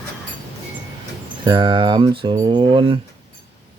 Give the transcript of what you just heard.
30.